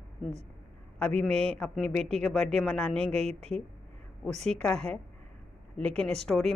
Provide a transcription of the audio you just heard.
अभी मैं अपनी बेटी के बर्थडे मनाने गई थी, उसी का है, लेकिन स्टोरी।